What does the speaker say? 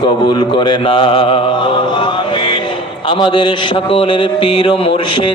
কবুল করে নাও। আমাদের সকলের পীর ও মুর্শিদ।